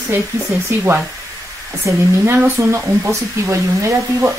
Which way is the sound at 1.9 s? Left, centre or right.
Right.